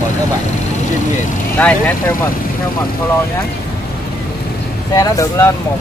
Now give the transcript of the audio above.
Mời các bạn chiêm nghiệm. Đây, hãy theo mình follow nhé. Xe đã được lên một.